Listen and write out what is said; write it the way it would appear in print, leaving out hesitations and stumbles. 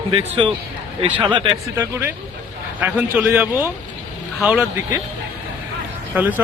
দেখছো এই সাদা ট্যাক্সিটা করে এখন চলে যাব হাওড়ার দিকে। তাহলে।